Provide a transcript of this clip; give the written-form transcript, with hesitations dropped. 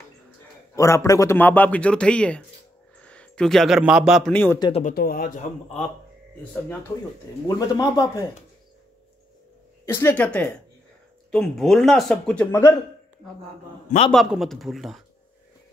और अपने को तो माँ बाप की जरूरत है ही है, क्योंकि अगर माँ बाप नहीं होते तो बताओ आज हम आप ये सब यहाँ थोड़ी होते हैं। मूल में तो माँ बाप है। इसलिए कहते हैं तुम भूलना सब कुछ मगर माँ बाप को मत भूलना।